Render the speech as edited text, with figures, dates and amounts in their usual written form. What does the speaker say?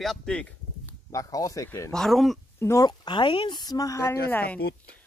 Fertig. Nach Hause gehen. Warum nur eins, Der ist Mahalein? Kaputt.